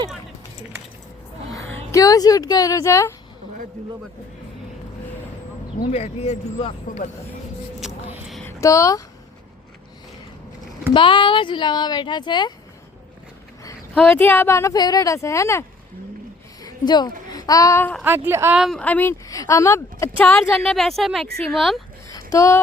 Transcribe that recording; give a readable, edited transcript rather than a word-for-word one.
કેવો શૂટ કર્યું છે? હવે ઝૂલો બતાવ. હું બેઠી એ ઝૂલો આખો બતાવ. તો બા આવા ઝૂલામાં બેઠા છે. હવેથી આ બાનો ફેવરેટ હશે, હે ને? જો આ આટલી આમ, I mean, આમાં ચાર જણને બેસે મેક્સિમમ તો.